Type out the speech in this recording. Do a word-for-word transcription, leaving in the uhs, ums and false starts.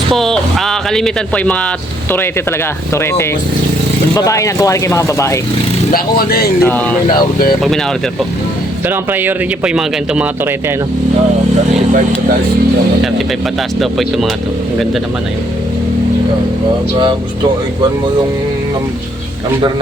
Po, ah, kalimitan po yung mga torete talaga. Torete. Oo, Yung babae, nagawa rin kay mga babae. Nakuha na eh, hindi Ah. po may na-order. Pag may na-order po. Pero ang priority niyo po yung mga ganitong mga torete, ano? Ah, thirty-five pataas. thirty-five pataas daw po itong mga to. Ang ganda naman ayun. Ah, uh, gusto, ikuan mo yung num- number.